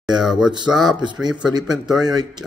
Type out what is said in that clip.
Yeah, what's up? It's me, Felipe Antonio.